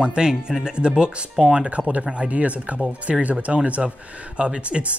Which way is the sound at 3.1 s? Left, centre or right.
Right.